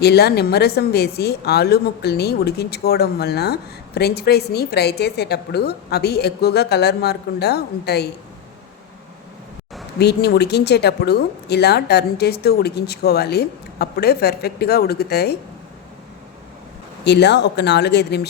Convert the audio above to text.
ఇలా నిమ్మరసం వేసి ఆలు ముక్కల్ని ఉడికించుకోవడం వలన ఫ్రెంచ్ ఫ్రైస్ని ఫ్రై చేసేటప్పుడు అవి ఎక్కువగా కలర్ మారకుండా ఉంటాయి. వీటిని ఉడికించేటప్పుడు ఇలా టర్న్ చేస్తూ ఉడికించుకోవాలి, అప్పుడే పర్ఫెక్ట్గా ఉడుకుతాయి. ఇలా ఒక 4-5 నిమిషాలు.